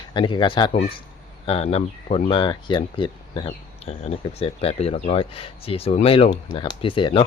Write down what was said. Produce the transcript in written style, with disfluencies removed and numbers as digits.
อันนี้คือกาชาติผม นำผลมาเขียนผิดนะครับอันนี้คือพิเศษ8ไปอยู่หลักร้อย40ไม่ลงนะครับ พิเศษเนาะ